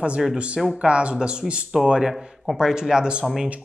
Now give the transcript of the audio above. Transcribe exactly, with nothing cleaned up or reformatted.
Fazer do seu caso, da sua história, compartilhada somente.